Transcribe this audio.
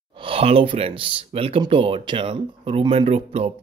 Hello friends, welcome to our channel Room and Roof.